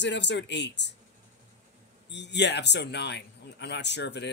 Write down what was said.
Is it episode 8? Yeah, episode 9. I'm not sure if it